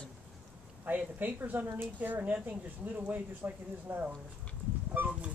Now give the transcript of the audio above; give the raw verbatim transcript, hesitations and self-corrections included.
I had the papers underneath there, and that thing just lit away just like it is now. I didn't use.